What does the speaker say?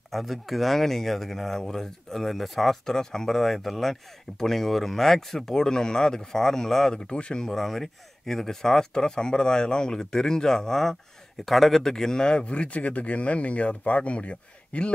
அதுக்கு தாங்க நீங்கள் அதுக்கு நான் ஒரு அந்த இந்த சாஸ்திரம் சம்பிரதாயத்தெல்லாம் இப்போ நீங்கள் ஒரு மேக்ஸ் போடணும்னா அதுக்கு ஃபார்முலா, அதுக்கு டியூஷன் போகிற மாதிரி இதுக்கு சாஸ்திரம் சம்பிரதாயம்லாம் உங்களுக்கு தெரிஞ்சாதான் கடகத்துக்கு என்ன விருச்சிகத்துக்கு என்னன்னு நீங்கள் அதை பார்க்க முடியும். இல்லை.